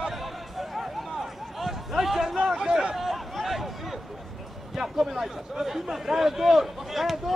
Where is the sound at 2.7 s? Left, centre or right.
Right.